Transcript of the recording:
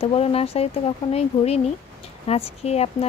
বড় নার্সারিতে কখনোই ঘুরিনি। আজকে আপনার।